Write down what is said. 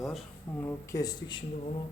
Bunu kestik. Şimdi bunu